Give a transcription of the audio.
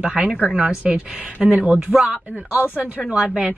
Behind a curtain on a stage, and then it will drop, and then all of a sudden turn to live band.